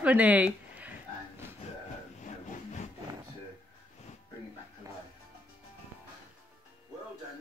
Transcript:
Funny. And you know what you can do to bring it back to life. Well done.